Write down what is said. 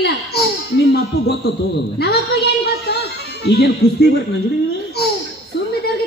ನಿಮ್ಮ ಅಪ್ಪ ಗೊತ್ತ ಹೋಗಲ್ಲ. ನಮ್ಮಪ್ಪಗೆ ಏನ್ ಗೊತ್ತು? ಈಗೇನು ಕುಸ್ತಿ ಬರ್ಕ ನನ್ ಜೋಡಿ ನೀನು? ಸುಮ್ಮಿದ್ದವ್ರಿಗೆ.